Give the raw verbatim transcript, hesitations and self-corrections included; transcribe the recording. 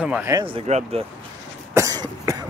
My hands to grab the.